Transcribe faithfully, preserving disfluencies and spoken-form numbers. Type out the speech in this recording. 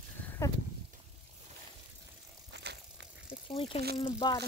It's leaking from the bottom.